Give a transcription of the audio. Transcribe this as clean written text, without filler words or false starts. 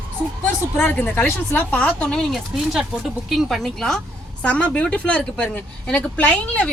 Super சூப்பரா இருக்கு. இந்த கலெக்ஷன்ஸ்லாம் பார்த்தோன்னே நீங்க ஸ்கிரீன்ஷாட் போட்டு புக்கிங் பண்ணிக்கலாம். செம்ம பியூட்டிஃபுல்லா இருக்கு பாருங்க. எனக்கு பிளைன்ல.